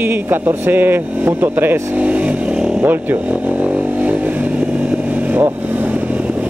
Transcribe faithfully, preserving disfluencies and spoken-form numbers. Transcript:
Y catorce punto tres voltios. Oh.